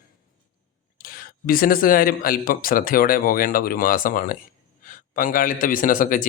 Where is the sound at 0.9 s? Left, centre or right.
Left.